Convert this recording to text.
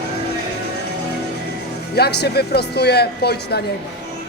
Jak się wyprostuje, pójdź na niego.